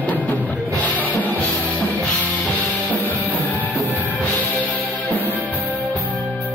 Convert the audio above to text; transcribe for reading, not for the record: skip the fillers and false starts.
(no speech)